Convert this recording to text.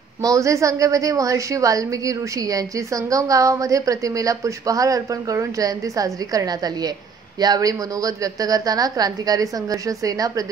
मौजे संगम येथे महर्षी वाल्मिकी ऋषी यांची संगम गावामध्ये प्रतिमेला पुष्पहार अर्पण करून जयंती साजरी करण्यात आली आहे. यावेळी मनोगत व्यक्त करताना क्रांतिकारी संघर्ष सेना प्रदेश.